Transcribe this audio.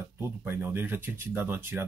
Todo o painel dele, já tinha te dado uma tirada.